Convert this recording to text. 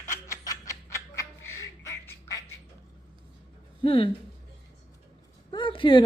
Ne yapıyor?